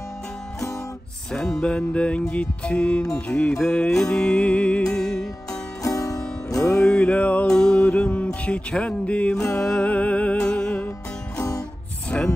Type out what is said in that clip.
Sen benden gittin gideli, öyle ağırım ki kendime. Sen